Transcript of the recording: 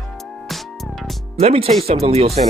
Let me tell you something, Leo Santa.